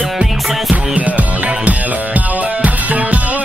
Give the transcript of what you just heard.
Makes us stronger than ever. Hour after hour.